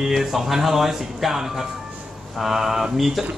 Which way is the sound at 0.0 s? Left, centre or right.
Centre.